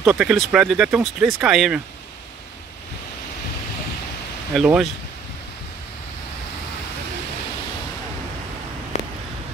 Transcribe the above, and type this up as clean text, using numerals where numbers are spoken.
Até aqueles prédios ali deve ter uns 3 km. É longe.